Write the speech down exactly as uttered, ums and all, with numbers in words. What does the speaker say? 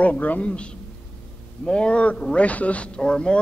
Programs more racist or more